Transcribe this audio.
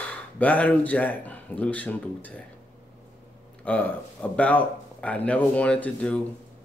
Badou Jack, Lucian Bute. About I never wanted to do.